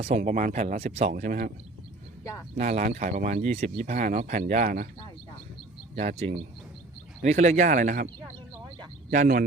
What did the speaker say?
ส่งประมาณแผ่นละ12ใช่ไหมครับ จ้ะ หน้าร้านขายประมาณ20 25เนาะแผ่นหญ้านะ ใช่จ้ะ หญ้าจริง อันนี้เขาเรียกหญ้าอะไรนะครับ ย่าน้อยๆจ้ะ หญ้านวล